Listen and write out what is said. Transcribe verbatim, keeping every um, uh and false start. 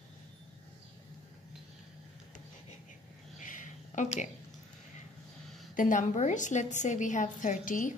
Okay. The numbers, let's say we have thirty.